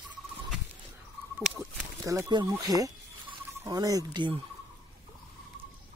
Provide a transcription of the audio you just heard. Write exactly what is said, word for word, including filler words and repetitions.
তেলাপিয়ার মুখে অনেক ডিম।